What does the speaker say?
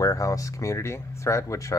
Warehouse community thread, which